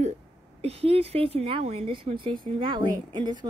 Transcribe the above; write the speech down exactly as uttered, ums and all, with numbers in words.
He's facing that way, and this one's facing that way, and this one.